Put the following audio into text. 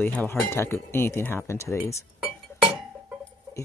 Have a heart attack if anything happened to these.